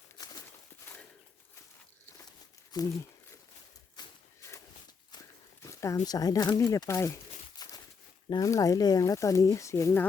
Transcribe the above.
นี่ ตามสายน้ำนี่แหละไป น้ำไหลแรงแล้วตอนนี้เสียงน้ำ